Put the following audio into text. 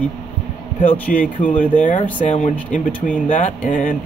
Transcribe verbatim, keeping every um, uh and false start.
Peltier cooler there, sandwiched in between that and